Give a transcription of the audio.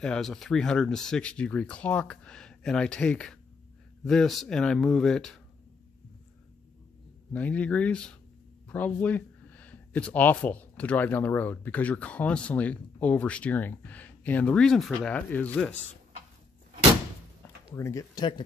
as a 360-degree clock, and I take this and I move it 90 degrees, probably. It's awful to drive down the road because you're constantly oversteering. And the reason for that is this. We're going to get technical.